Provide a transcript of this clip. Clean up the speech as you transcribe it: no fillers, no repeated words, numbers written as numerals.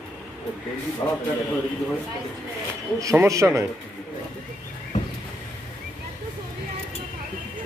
সমস্যা নাই।